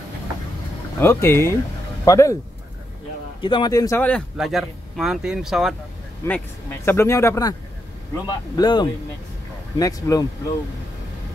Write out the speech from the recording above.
Oke, Fadil. Ya, Pak. Kita matiin pesawat ya, belajar matiin pesawat Max. Max. Sebelumnya udah pernah? Belum, Pak. Belum. Max. Max belum. Belum.